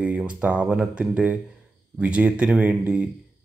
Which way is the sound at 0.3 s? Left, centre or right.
Centre.